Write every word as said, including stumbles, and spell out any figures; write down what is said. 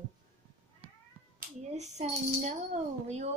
Yes, I know. You're